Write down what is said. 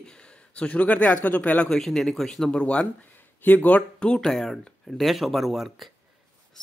सो शुरू करते हैं आज का जो पहला क्वेश्चन, यानी question number 1, he got too tired dash over work.